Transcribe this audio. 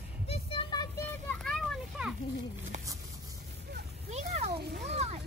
There's some back there that I want to catch. We got a lot.